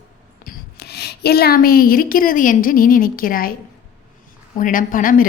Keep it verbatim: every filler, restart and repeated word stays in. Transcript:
எல்லாமே இருக்கிறது என்று நீ நினைக்கிறாய். உன்னிடம் பணம்.